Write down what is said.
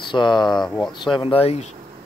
It's, what, 7 days?